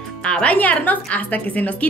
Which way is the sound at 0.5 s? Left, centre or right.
Left.